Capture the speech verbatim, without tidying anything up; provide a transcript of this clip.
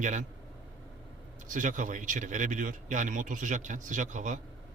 Gelen sıcak havayı içeri verebiliyor. Yani motor sıcakken sıcak hava.